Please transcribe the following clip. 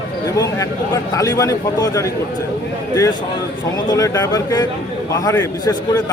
এবং এক প্রকার তালিবানি ফতোয়া জারি করছে যে সমতলের ড্রাইভারকে পাহাড়ে, বিশেষ করে।